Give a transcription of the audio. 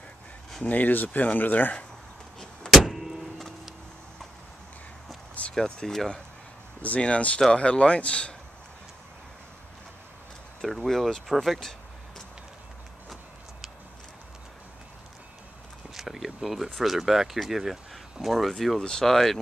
Neat as a pin under there. It's got the xenon style headlights. Third wheel is perfect. Try to get a little bit further back here, give you more of a view of the side.